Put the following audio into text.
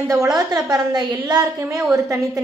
இந்த உலகத்தில் பிறந்த எல்லாருக்குமே ஒரு தனித்தனி.